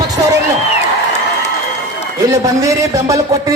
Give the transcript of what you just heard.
ಪಕ್ಷದವ್ರು ಇಲ್ಲಿ ಬಂದೀರಿ, ಬೆಂಬಲ ಕೊಟ್ಟಿರಿ.